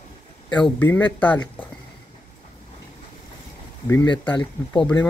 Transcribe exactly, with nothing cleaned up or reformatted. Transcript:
É o bimetálico. Bimetálico, o problema.